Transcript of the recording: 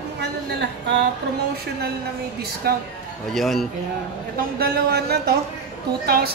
Ano nila, promotional na may discount. O yun. Kaya itong dalawa na to, 2,000.